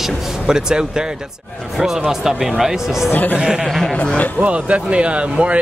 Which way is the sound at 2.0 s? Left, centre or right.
Centre.